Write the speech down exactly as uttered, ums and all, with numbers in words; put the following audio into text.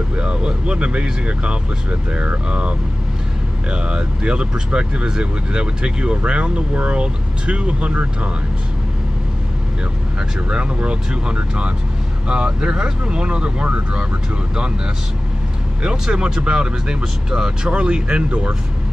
Uh, what, what an amazing accomplishment there. Um, uh, the other perspective is it would that would take you around the world two hundred times. Yep, actually around the world two hundred times. Uh, there has been one other Werner driver to have done this. They don't say much about him. His name was uh, Charlie Endorf.